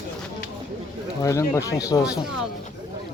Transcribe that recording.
Ailenin başın sağ olsun.